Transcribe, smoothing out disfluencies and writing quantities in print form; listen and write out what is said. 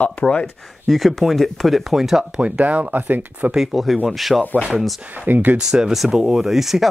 upright. You could put it point up, point down. I think for people who want sharp weapons in good serviceable order. You see how